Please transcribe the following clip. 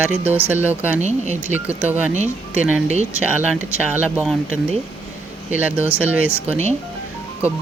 దోశల్లో కానీ ఇడ్లీతో కానీ తినండి, చాలా అంటే చాలా బాగుంటుంది. ఇలా దోశలు వేసుకొని.